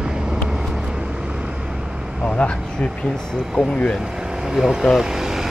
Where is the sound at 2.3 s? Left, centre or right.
Left.